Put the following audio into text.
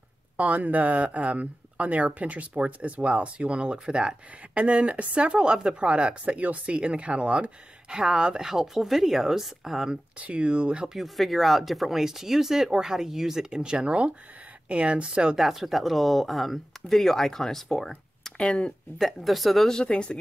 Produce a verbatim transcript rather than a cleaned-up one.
on the, um, on their Pinterest boards as well. So you wanna look for that. And then several of the products that you'll see in the catalog have helpful videos, um, to help you figure out different ways to use it or how to use it in general. And so that's what that little, um, video icon is for. And th-, the, so those are things that